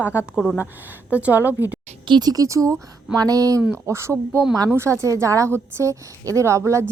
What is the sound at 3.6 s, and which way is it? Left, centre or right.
Speech, right.